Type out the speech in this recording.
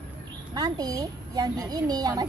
Nanti yang di ini yang masih